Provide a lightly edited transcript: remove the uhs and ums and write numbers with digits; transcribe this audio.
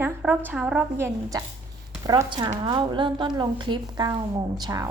นะรอบเช้ารอบเย็นจ้ะ รอบเช้าเริ่มต้นลงคลิป9โมงเช้า